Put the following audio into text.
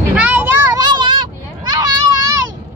Hai đứa đây.